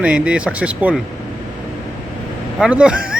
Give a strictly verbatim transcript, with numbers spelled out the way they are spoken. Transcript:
Eh, hindi successful. Ano to?